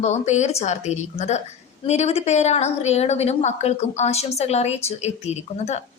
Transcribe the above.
പേര് ചാർത്തിയിരിക്കുന്നത്. നിരവധി പേരാണ് രേണുവിനും മക്കൾക്കും ആശംസകൾ അറിയിച്ച് എത്തിയിരിക്കുന്നത്.